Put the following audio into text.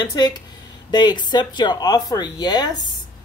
They accept your offer, yes.